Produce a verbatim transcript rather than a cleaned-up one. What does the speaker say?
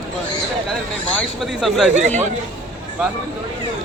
മാഹിഷ്മതി സാമ്രാജ്യം.